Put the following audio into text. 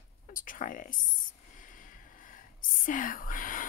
Let's try this. So.